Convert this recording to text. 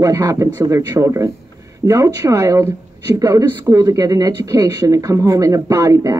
What happened to their children. No child should go to school to get an education and come home in a body bag.